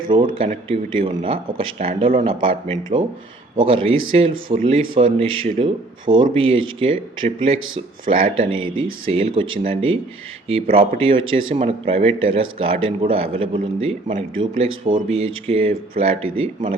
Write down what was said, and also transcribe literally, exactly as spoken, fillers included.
Road connectivity ఉన్న ఒక standalone అపార్ట్మెంట్లో ఒక resale fully furnished four B H K triplex flat అనేది సేల్కి వచ్చిందండి. ఈ ప్రాపర్టీ వచ్చేసి మనకు private terrace garden కూడా అవైలబుల్ ఉంది. మనకి duplex four BHK flat ఇది. మనకు.